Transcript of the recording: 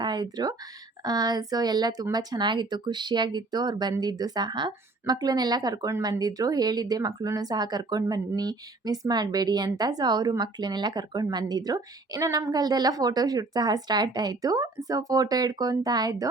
ಇದ್ದರು. ಸೊ ಎಲ್ಲ ತುಂಬ ಚೆನ್ನಾಗಿತ್ತು, ಖುಷಿಯಾಗಿತ್ತು ಅವ್ರು ಬಂದಿದ್ದು ಸಹ. ಮಕ್ಕಳನ್ನೆಲ್ಲ ಕರ್ಕೊಂಡು ಬಂದಿದ್ದರು. ಹೇಳಿದ್ದೆ ಮಕ್ಕಳನ್ನು ಸಹ ಕರ್ಕೊಂಡು ಬನ್ನಿ, ಮಿಸ್ ಮಾಡಬೇಡಿ ಅಂತ. ಸೊ ಅವರು ಮಕ್ಕಳನ್ನೆಲ್ಲ ಕರ್ಕೊಂಡು ಬಂದಿದ್ದರು. ಇನ್ನು ನಮ್ಗಳ್ದೆಲ್ಲ ಫೋಟೋ ಶೂಟ್ ಸಹ ಸ್ಟಾರ್ಟ್ ಆಯಿತು. ಸೊ ಫೋಟೋ ಹಿಡ್ಕೊತಾ ಇದ್ದು.